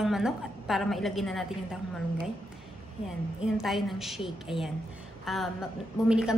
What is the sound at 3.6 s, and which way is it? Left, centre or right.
A woman's voice, centre.